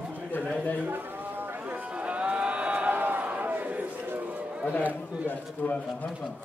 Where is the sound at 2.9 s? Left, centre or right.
Right.